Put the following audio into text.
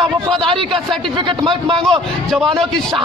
वफादारी का सर्टिफिकेट मत मांगो, जवानों की।